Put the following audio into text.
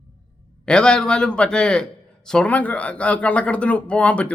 ഏതായിരുന്നാലും മറ്റേ സ്വർണം കള്ളക്കടത്തിന് പോകാൻ പറ്റും.